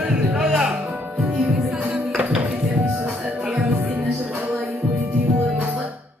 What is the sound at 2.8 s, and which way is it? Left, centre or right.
Music, right.